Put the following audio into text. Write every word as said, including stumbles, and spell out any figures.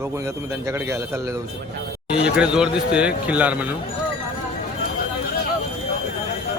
बघून घ्या, तुम्ही त्यांच्याकडे घ्यायला चालले जाऊ शकता. ही इकडे जोड दिसते खिल्लार म्हणून.